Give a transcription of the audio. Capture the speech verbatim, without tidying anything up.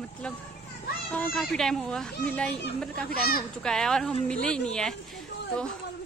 मतलब हाँ काफ़ी टाइम हुआ मिला ही, मतलब काफ़ी टाइम हो चुका है और हम मिले ही नहीं है। तो।